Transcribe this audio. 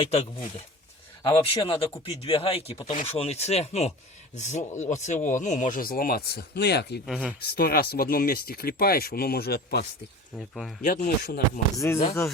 Так буде. А вообще надо купить две гайки, потому що вони це, ну, оце во, ну, може зламатися. Ну як, 100 раз в одному місці кліпаєш, воно може відпасти. Не понял. Я думаю, що нормально. Да? Знизу теж.